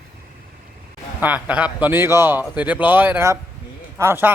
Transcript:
นะครับ ตอนนี้ก็เสร็จเรียบร้อยนะครับ อ้าวช่าง